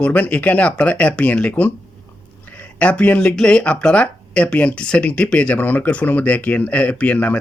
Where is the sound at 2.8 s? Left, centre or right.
Left.